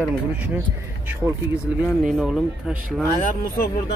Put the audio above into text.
Ручной чехол kiygizilgan, linoleum tashlan. Agar musofirdan.